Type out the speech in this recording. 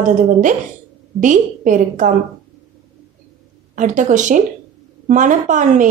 வந்து டி பெருக்கம். அடுத்த கொஸ்டின், மனப்பான்மை.